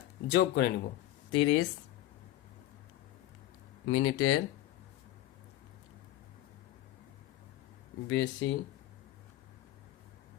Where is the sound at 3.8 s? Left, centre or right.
Left.